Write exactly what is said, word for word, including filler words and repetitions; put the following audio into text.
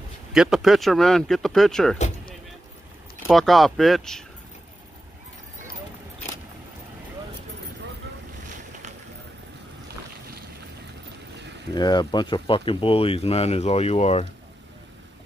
Get the picture, man. Get the picture. Fuck off, bitch. Yeah, a bunch of fucking bullies, man, is all you are.